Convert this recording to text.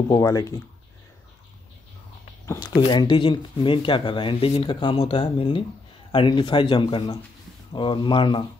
वाले की। तो एंटीजन मेन क्या कर रहा है, एंटीजन का काम होता है mainly identify jump करना और मारना।